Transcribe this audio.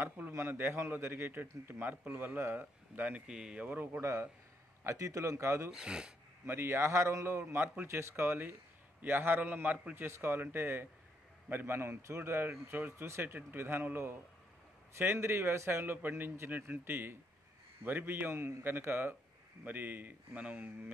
మార్పులు మన దేహంలో జరిగేటటువంటి మార్పుల వల్ల దానికి ఎవరు కూడా అతీతులం కాదు. మరి ఈ ఆహారంలో మార్పులు చేసుకోవాలి. ఈ ఆహారంలో మార్పులు చేసుకోవాలంటే మరి మనం చూసేటటువంటి విధానంలో సేంద్రీయ వ్యవసాయంలో పండించినటువంటి వరి బియ్యం కనుక మరి మనం.